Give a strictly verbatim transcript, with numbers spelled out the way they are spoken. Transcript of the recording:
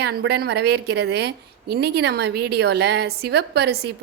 அன்புடன் வரவேற்கிறது. இன்றைக்கி நம்ம வீடியோவில் சிவப்பரிசி.